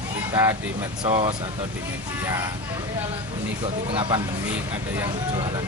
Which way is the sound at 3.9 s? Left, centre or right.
Centre.